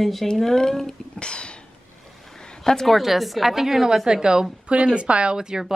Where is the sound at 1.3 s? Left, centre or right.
Left.